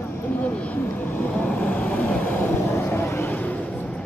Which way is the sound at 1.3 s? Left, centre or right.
Left.